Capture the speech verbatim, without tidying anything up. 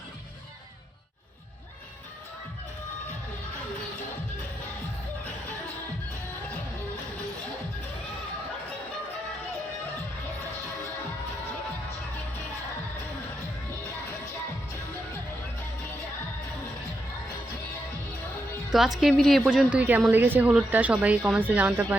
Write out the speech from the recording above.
তো আজকের ভিডিও এ পর্যন্তই। কেমন লেগেছে হলুদটা সবাই কমেন্টসে জানাতে পারেন।